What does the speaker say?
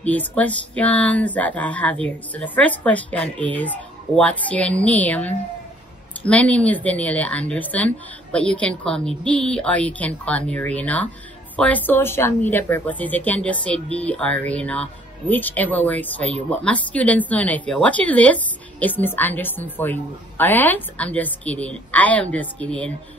These questions that I have here. So the first question is, what's your name? My name is Daniela Anderson, but you can call me D or you can call me Raina. For social media purposes, you can just say D or Raina, whichever works for you. But my students know, if you're watching this, it's Miss Anderson for you. Alright? I'm just kidding. I am just kidding.